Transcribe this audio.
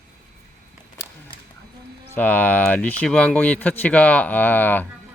자, 리시브 한 공이 터치가.